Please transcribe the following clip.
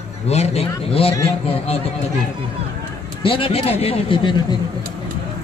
Warning, warning for out of the game. Penalty po, penalty, penalty.